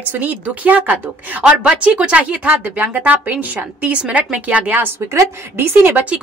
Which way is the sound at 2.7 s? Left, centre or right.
Right.